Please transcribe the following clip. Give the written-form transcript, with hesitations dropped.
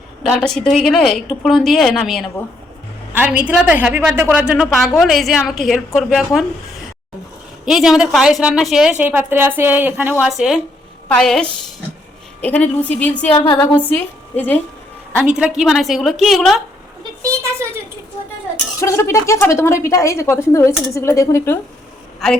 ডালটা সিদ্ধ হয়ে গেলে একটু ফোড়ন দিয়ে নামিয়ে নেবো। আর মিথিলা তো হ্যাপি বার্থডে করার জন্য পাগল, এই যে আমাকে হেল্প করবে এখন। এই যে আমাদের পায়েস রান্না শেষ, এই পাত্রে আছে, এখানেও আছে পায়েস। এখানে লুচি বিলচি আর ভাজা করছি এই যে। আর মিথিলা কি বানাইছে এগুলো? কি এগুলো? ছোট ছোট পিঠা কে খাবে তোমার ওই পিঠা? এই যে কত সুন্দর হয়েছে লুচিগুলো, দেখুন একটু। আর।